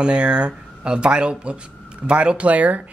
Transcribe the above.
There, a vital player.